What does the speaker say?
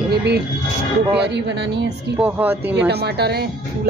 ये भी वो प्यारी बनानी है इसकी। बहुत ही मस्त। टमाटर है।